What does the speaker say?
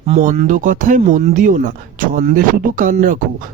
মন্দ কথায় মন দিও না, ছন্দে শুধু কান রাখো।